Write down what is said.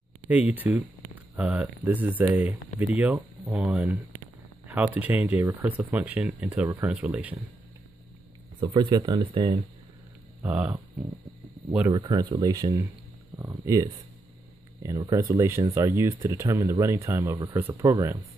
Hey YouTube, this is a video on how to change a recursive function into a recurrence relation. So first we have to understand what a recurrence relation is. And recurrence relations are used to determine the running time of recursive programs.